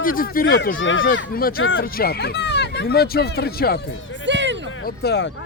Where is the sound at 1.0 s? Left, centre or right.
Left.